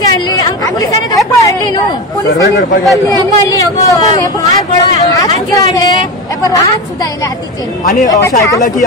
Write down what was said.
हाडली आमकां पुलिसांनी हाडली न्हू, हात सुद्धा हाडले, हात सुद्धा येयले हातीचेर. आनी अशें आयकलां की.